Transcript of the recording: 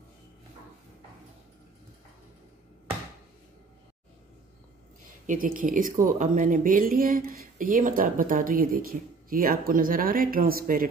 ये देखिए, इसको अब मैंने बेल लिया है। ये बता दूँ, ये देखिए, ये आपको नज़र आ रहा है ट्रांसपेरेंट।